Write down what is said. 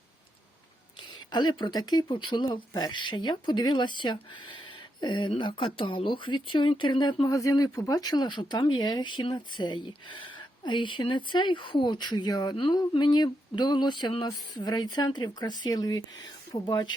Але про такий почула вперше. Я подивилася на каталог від цього інтернет-магазину і побачила, що там є ехінацеї. А ехінацей хочу я. Ну, мені довелося в нас в райцентрі в Красилові побачити.